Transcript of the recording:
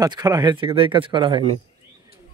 কাজ করা হয়েছে, কিন্তু এই কাজ করা হয়নি।